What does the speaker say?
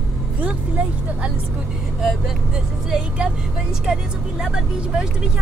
Wird vielleicht noch alles gut, aber das ist ja egal, weil ich kann ja so viel labern, wie ich möchte. Mich